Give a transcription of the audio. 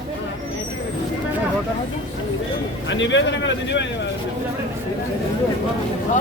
നിവേദനങ്ങൾ.